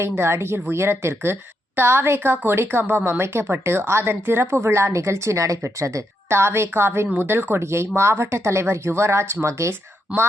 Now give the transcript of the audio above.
5 அடியில் உயரத்திற்கு தவெக கொடிக்கம்பம் அமைக்கப்பட்டு அதன் திறப்பு விழா நிகழ்ச்சி நடைபெற்றது. தவெகவின் முதல் கொடியை மாவட்ட தலைவர் யுவராஜ் மகேஷ்,